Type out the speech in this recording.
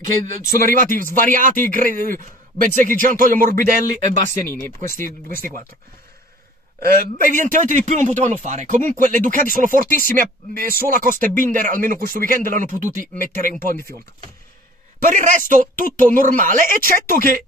Che sono arrivati svariati, Bezzecchi, Giantonio, Morbidelli e Bastianini, questi quattro. Evidentemente di più non potevano fare. Comunque le Ducati sono fortissime, solo Acosta e Binder almeno questo weekend l'hanno potuti mettere un po' in difficoltà. Per il resto tutto normale, eccetto che